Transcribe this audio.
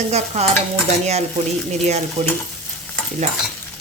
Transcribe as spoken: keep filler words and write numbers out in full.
ఇంకా కారము, ధనియాల పొడి, మిరియాల పొడి ఇలా.